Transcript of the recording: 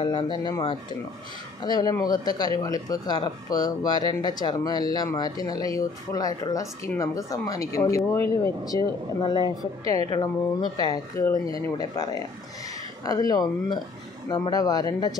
എല്ലാം തന്നെ മാറ്റുന്നു. അതേപോലെ മുഖത്തെ കരുവാളിപ്പ്, കറുപ്പ്, വരണ്ട ചർമ്മം എല്ലാം മാറ്റി നല്ല യൂത്ത്ഫുള്ളായിട്ടുള്ള സ്കിൻ നമുക്ക് സമ്മാനിക്കുന്നു. ഒലിവ് ഓയിൽ വെച്ച് നല്ല എഫക്റ്റായിട്ടുള്ള 3 പാക്കുകൾ ഞാനിവിടെ പറയാം. അതിലൊന്ന് നമ്മുടെ വരണ്ട